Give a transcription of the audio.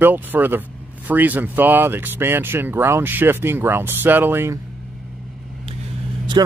Built for the freeze and thaw, the expansion, ground shifting, ground settling. It's going